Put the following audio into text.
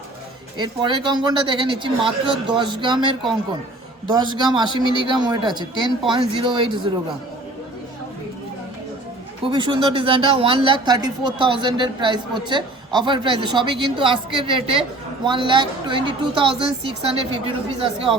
এর পরের কঙ্কনটা দেখে নিচ্ছি, মাত্র 10 গ্রামের কঙ্কন, 10 গ্রাম 80 মিলিগ্রাম ওয়েট আছে, 10.080 গ্রাম। খুবই সুন্দর ডিজাইনটা, 1,34,000-এর প্রাইস পড়ছে অফার প্রাইসে। সবই কিন্তু আজকের রেটে ₹1,22,650 আজকে।